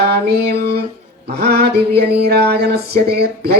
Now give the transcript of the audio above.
మహాదివ్య నీరాజనస్య తేభ్య.